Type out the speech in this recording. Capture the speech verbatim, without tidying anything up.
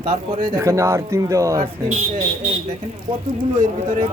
তারপরে দেখেন এখানে আর্থিং দেওয়া আছে। আর্থিং, এই দেখেন কতগুলো এর ভিতরে।